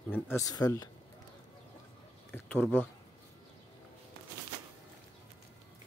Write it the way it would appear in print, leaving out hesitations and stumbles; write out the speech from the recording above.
من أسفل التربة.